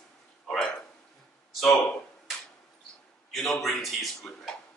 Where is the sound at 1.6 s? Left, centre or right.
Centre.